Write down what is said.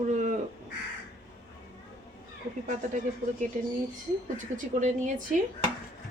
পুরো কপি পাতাটাকে পুরো কেটে নিয়েছি, কুচি কুচি করে নিয়েছি।